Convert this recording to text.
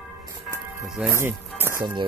Ozanyi.